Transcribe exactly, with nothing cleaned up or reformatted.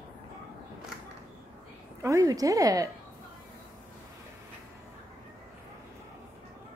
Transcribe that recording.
Oh, you did it.